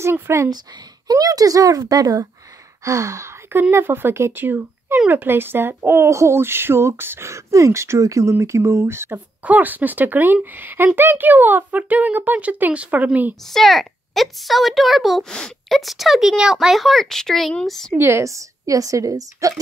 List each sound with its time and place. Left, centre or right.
0.0 s speech: right
1.1 s a woman's voice: right
9.4 s speech: centre
13.5 s a woman's voice: centre
17.9 s a woman's voice: right